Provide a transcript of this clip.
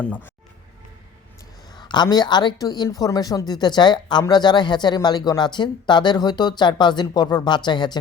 আমি আরেকটু ইনফরমেশন দিতে চাই, আমরা যারা হ্যাচারি মালিকগণ আছেন তাদের হয়তো 4-5 দিন পর পর বাচ্চা হ্যাচিং।